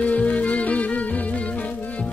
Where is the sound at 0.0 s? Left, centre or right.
Left.